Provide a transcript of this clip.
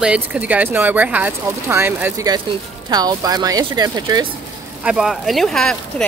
Lids, because you guys know I wear hats all the time, as you guys can tell by my Instagram pictures. I bought a new hat today.